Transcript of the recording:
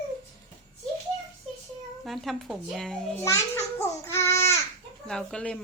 ร้านทำผมไง ร้านทำผมค่ะ เราก็เลย